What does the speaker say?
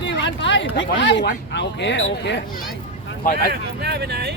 วันไป บอลอยู่วันเอาโอเคโอเค ถอยไป หน้าไปไหน